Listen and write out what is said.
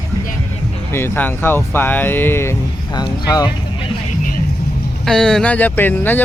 นี่ทางเข้าไฟ ทางเข้า เออ น่าจะเป็น